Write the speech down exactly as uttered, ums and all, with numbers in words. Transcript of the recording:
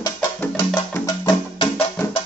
(no speech)